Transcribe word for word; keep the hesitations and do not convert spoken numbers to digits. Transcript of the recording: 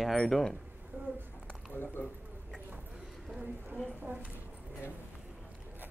How you doing? Good. Wonderful. ¿Cómo estás? Bien.